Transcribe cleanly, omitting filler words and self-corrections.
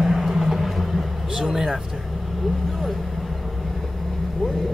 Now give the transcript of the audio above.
Zoom in after.